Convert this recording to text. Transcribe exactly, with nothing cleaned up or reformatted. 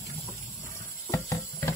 (no speech)